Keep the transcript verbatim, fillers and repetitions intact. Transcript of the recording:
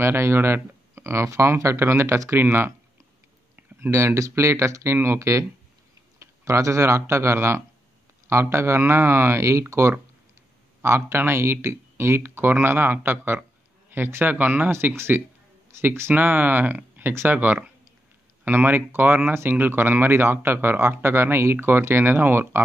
வேறு இதோட form factor வந்து டச் ஸ்க்ரீன் தான். Display touch screen okay. Processor octa core தான். ஆக்டா கார்னால் எயிட் கோர், ஆக்டானா எயிட்டு, எயிட் கோர்னால் தான் ஆக்டா கார். ஹெக்ஸாகார்னா six, சிக்ஸ்னால் hexa car. அந்த மாதிரி கார்னால் சிங்கிள் கார். அந்த மாதிரி இது ஆக்டா கார். ஆக்டா கார்னால் எயிட் கோர் சேர்ந்து தான் ஒரு.